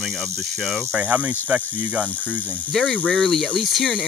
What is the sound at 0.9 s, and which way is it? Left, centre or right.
Speech, right.